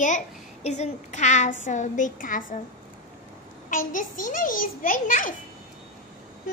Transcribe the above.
Here is a castle, big castle. And the scenery is very nice.